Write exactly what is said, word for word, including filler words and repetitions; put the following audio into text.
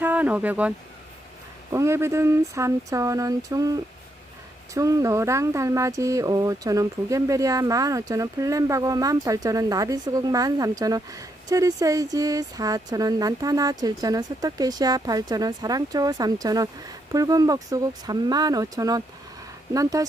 천오백 원, 공예비든 삼천 원, 중, 중노랑 달맞이 오천 원, 부겐베리아 만 오천 원, 플램바고 만 팔천 원, 나비수국 만 삼천 원, 체리세이지 사천 원, 난타나 칠천 원, 스토케시아 팔천 원, 사랑초 삼천 원, 붉은 복수국 삼만 오천 원, 난타.